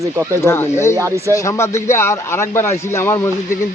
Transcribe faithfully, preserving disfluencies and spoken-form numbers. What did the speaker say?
কথাই গরমিল নেই। আর ইসে সাংবাদিকরা আর আরেকবার আইছিল আমার মসজিদে কিন্তু।